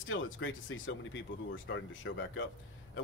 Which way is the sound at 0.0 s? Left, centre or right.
Left.